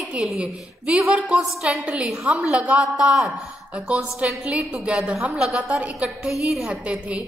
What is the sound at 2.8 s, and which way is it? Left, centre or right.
A woman's voice, centre.